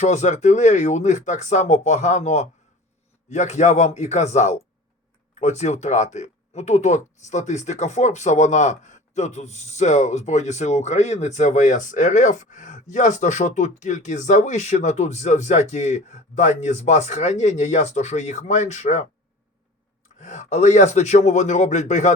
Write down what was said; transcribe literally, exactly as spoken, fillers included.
Що з артилерією у них так само погано, як я вам і казав. Оці втрати. Ну, тут от статистика Форбса, вона тут це Збройні Сили України, це В С Р Ф. Ясно, що тут кількість завищена, тут взя- взяті дані з баз хранення, ясно, що їх менше. Але ясно, чому вони роблять бригади.